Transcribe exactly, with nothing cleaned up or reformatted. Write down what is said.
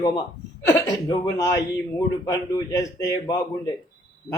ఉమా, నువ్వు నా ఈ మూడు పనులు చేస్తే బాగుండేది.